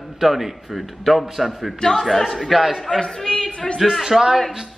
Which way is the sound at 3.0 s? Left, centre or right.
Left.